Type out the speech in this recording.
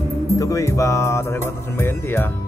Thưa quý vị và toàn thể quan tâm thân mến thì.